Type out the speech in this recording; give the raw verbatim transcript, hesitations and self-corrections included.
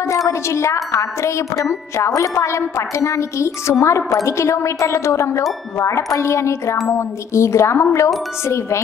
గోదావరి జిల్లా ఆత్రేయపురం రావులపాలెం పట్టణానికి సుమారు పది కిలోమీటర్ల దూరంలో వాడపల్లి అనే గ్రామం ఉంది. ఈ గ్రామంలో శ్రీ.